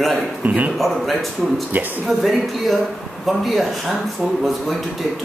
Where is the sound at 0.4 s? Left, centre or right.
Right.